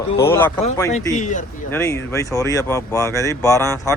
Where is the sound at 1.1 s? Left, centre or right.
Left.